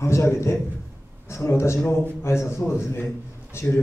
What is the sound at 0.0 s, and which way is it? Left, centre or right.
A man's voice, left.